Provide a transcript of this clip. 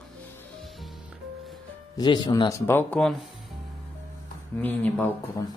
Здесь у нас балкон, мини-балкон.